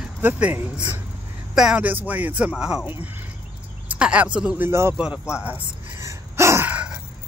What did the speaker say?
The things found its way into my home. I absolutely love butterflies.